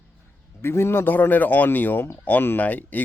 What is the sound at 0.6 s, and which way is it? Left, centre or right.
A man's voice, left.